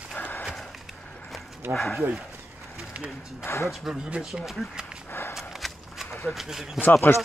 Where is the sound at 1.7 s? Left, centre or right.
Centre.